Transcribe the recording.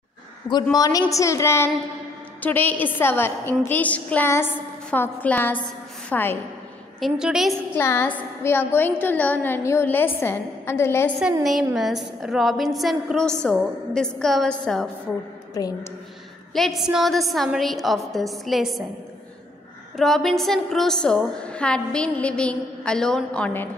Good morning, children. Today is our English class for class 5. In today's class, we are going to learn a new lesson, and the lesson name is Robinson Crusoe Discovers a Footprint. Let's know the summary of this lesson. Robinson Crusoe had been living alone on an